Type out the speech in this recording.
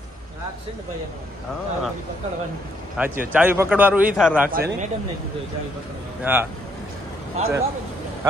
રાખશે ને ભાઈ એનો. હા. ચાવી પકડવાની. સાચી વાત. ચાવી પકડવાનું ઈ થાર રાખશે ને. મેડમ ને કીધું ચાવી પકડવાની. હા. સારું.